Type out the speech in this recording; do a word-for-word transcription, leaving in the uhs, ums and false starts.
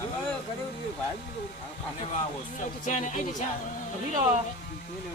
အဲ့ဒီချမ်းအဲ့ဒီချမ်းပြီးတော့။